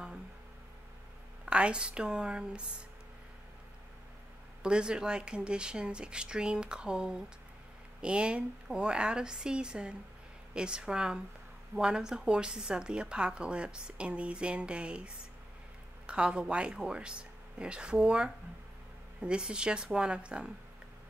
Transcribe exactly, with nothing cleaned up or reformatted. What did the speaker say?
Um, ice storms, blizzard-like conditions, extreme cold, in or out of season, is from one of the horses of the apocalypse in these end days, called the white horse. There's four, and this is just one of them.